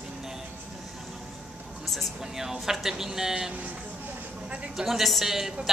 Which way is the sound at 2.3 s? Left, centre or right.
Centre.